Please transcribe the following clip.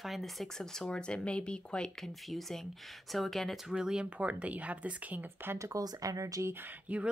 Find the Six of Swords, it may be quite confusing. So again, it's really important that you have this King of Pentacles energy. You